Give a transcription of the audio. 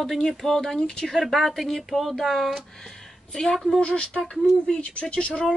Nie poda, nikt ci herbaty nie poda. Jak możesz tak mówić? Przecież